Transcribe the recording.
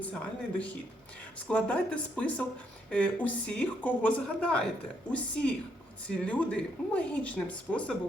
Соціальний дохід. Складайте список усіх, кого згадаєте. Усіх. Ці люди магічним способом.